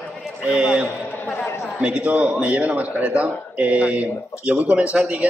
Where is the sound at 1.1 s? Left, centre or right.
Left.